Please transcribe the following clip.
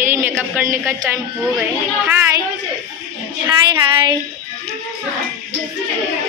मेरी मेकअप करने का टाइम हो गए। हाय हाय हाय।